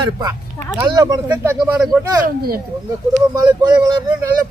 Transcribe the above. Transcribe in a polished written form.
இருப்பா. நல்ல மனசு, தங்கமான கொண்டு உங்க குடும்பம் மலை போல வளரணும். நல்ல.